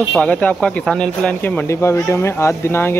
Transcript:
स्वागत है आपका किसान हेल्पलाइन के मंडी भाव वीडियो में। आज दिनांक